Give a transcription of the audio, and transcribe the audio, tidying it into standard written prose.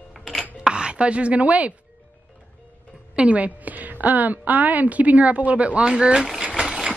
Ah, I thought she was gonna wave. Anyway, I am keeping her up a little bit longer.